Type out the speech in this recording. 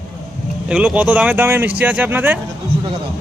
এগুলো কত দামের মিষ্টি আছে আপনাদের? 200 টাকা দাম।